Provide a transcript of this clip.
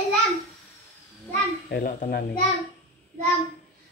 Elok tenan iki.